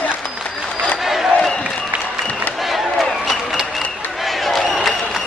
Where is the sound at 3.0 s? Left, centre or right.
Centre.